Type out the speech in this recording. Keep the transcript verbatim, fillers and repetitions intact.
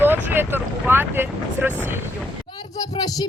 Продовжує торгувати з Росією. Bardzo prosimy.